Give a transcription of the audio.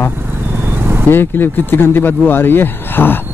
ये क्लिप कितनी गंदी बदबू आ रही है। हाँ।